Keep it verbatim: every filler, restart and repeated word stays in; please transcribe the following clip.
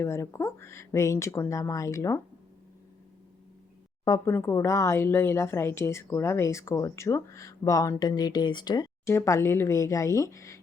వరకు వేయించుకుందాం ఆయిల్లో. పప్పును కూడా ఆయిల్లో ఇలా ఫ్రై చేసి కూడా వేసుకోవచ్చు, బాగుంటుంది టేస్ట్. పల్లీలు వేగాయి.